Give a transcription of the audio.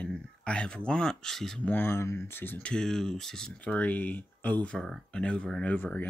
And I have watched season 1, season 2, season 3 over and over and over again.